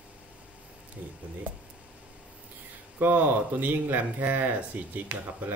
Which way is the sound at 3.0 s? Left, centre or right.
Right.